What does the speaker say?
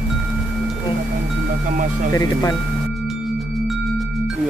Dari depan.